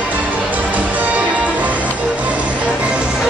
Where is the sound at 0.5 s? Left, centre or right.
Right.